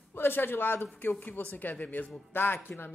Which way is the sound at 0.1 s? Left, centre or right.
Left.